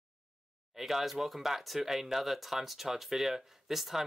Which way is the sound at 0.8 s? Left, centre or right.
Centre.